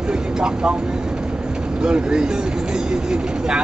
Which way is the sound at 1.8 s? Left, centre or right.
Centre.